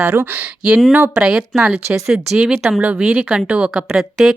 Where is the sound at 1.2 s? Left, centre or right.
Centre.